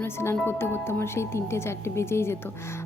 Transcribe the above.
স্নান করতে করতে আমার সেই 3টে 4টে বেজেই যেত।